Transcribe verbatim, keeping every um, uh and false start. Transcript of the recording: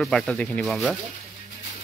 পার্টটা দেখে নিব আমরা।